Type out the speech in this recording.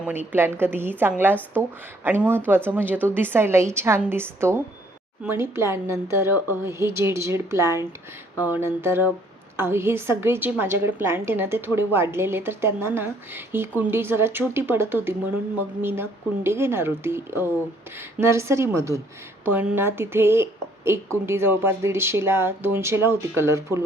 मनी plant कधीही चांगला असतो आणि महत्त्वाचं म्हणजे तो दिसायलाही छान दिसतो. मनी प्लांट नंतर हे झेड प्लांट, नंतर हे सगळे जे माझ्याकडे प्लांट आहे ना ते थोडे वाढलेले, तर त्यांना ना ही कुंडी जरा छोटी पडत होती, म्हणून मग मी ना कुंडी घेणार होती नर्सरीमधून. पण ना तिथे एक कुंडी जवळपास 150ला 200ला होती कलरफुल.